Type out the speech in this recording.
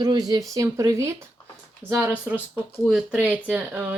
Друзі, всім привіт! Зараз розпакую третє.